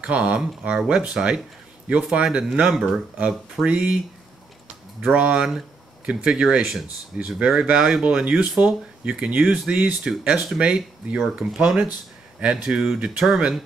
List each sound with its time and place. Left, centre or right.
0.0 s speech: centre
3.6 s speech: centre
5.0 s speech: centre